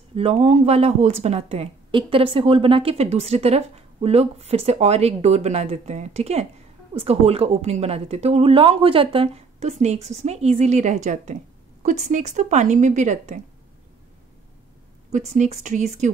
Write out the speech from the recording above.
Long वाला holes बनाते हैं, एक तरफ से होल बना के फिर दूसरी तरफ वो लोग फिर से और एक डोर बना देते हैं, ठीक है, उसका होल का ओपनिंग बना देते हैं, तो वो लॉन्ग हो जाता है, तो स्नेक्स उसमें ईजीली रह जाते हैं। कुछ स्नेक्स तो पानी में भी रहते हैं, कुछ स्नेक्स ट्रीज के।